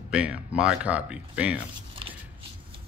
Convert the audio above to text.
Bam, my copy, bam.